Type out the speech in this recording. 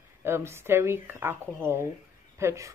Stearic alcohol,